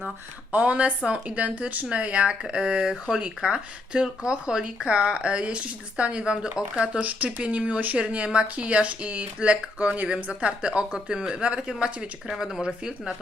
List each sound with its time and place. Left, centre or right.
0.5 s speech: right
12.3 s speech: centre